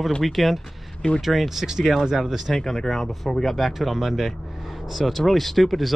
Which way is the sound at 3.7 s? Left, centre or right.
Centre.